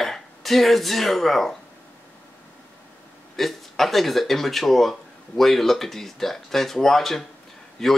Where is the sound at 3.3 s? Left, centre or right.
Centre.